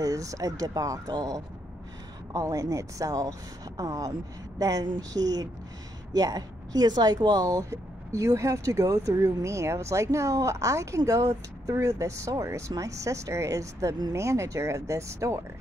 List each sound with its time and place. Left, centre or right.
0.0 s speech: right